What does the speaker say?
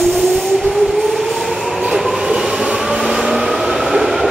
(no speech)